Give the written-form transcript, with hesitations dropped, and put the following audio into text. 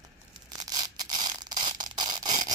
(no speech)